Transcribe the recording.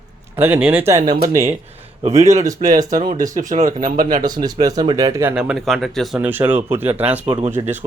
అలాగే నేనైతే ఆయన నెంబర్ని వీడియోలో డిస్ప్లే చేస్తాను, డిస్క్రిప్షన్లో ఒక నెంబర్ని, అడ్రస్ని డిస్ప్లే చేస్తాను. మీరు డైరెక్ట్గా ఆ నెంబర్ని కాంటాక్ట్ చేస్తున్న విషయాలు పూర్తిగా ట్రాన్స్పోర్ట్ గురించి డిస్కస్.